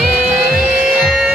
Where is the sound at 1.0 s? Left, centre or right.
Centre.